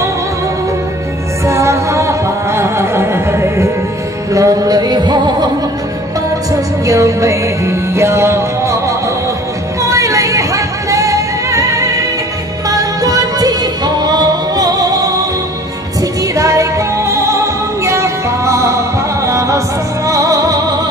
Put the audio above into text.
沙白，落泪看不出有没有。爱你恨你，万钧之风，似大江一发不收。